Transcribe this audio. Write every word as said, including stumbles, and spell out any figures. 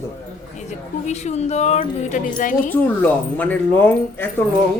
এই যে খুবই সুন্দর দুইটা ডিজাইনই। প্রচুর লং, মানে লং, এত লং।